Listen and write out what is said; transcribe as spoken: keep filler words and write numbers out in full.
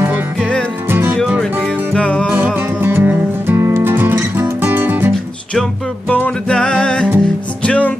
Forget your Indian doll. It's Jumper born to die. It's jump.